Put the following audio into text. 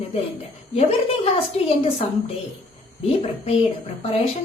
The end. Everything has to end some day. Be prepared. Preparation.